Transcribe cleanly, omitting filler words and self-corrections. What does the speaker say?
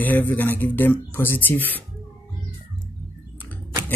Have, we're gonna give them positive.